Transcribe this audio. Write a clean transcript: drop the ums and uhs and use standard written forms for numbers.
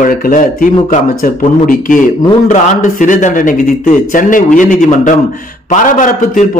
வழக்குல திமுக அமைச்சர் பொன்முடிக்கு 3 ஆண்டு சிறை தண்டனை விதித்து சென்னை உயர்நீதிமன்றம் பரபரப்பு தீர்ப்பு.